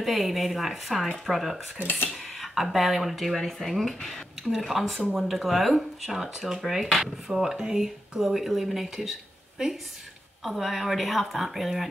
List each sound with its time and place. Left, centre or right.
0.0 s a woman's voice: centre
1.8 s speech: left
2.4 s a woman's voice: centre
10.4 s a woman's voice: centre